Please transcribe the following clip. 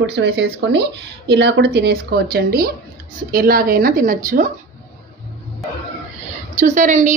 Fruits వేసేసుకొని ఇలా కూడా తినేసుకోవచ్చండి. ఎలాగైనా తినచ్చు. చూసారండి.